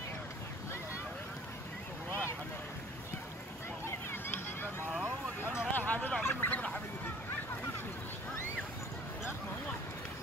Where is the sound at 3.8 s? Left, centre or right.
Left.